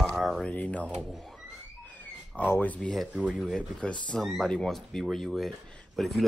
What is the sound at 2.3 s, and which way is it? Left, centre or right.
Speech, left.